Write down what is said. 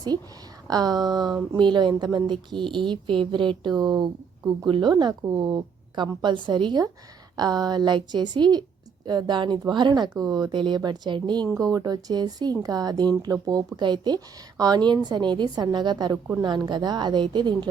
మీలో ఎంతమందికి ఈ ఫేవరెట్ గుగ్గుల్లో నాకు కంపల్సరీగా లైక్ చేసి దాని ద్వారా నాకు తెలియపరచండి. ఇంకొకటి వచ్చేసి ఇంకా దీంట్లో పోపుకైతే ఆనియన్స్ అనేది సన్నగా తరుక్కున్నాను కదా, అదైతే దీంట్లో.